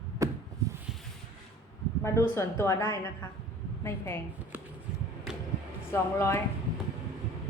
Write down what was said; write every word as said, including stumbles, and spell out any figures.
มาดูส่วนตัวได้นะคะ ไม่แพง สองร้อย